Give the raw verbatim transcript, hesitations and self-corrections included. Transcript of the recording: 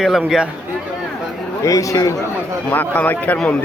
গেলাম গিয়া এই সেই মা কামাখ্যার মন্দির।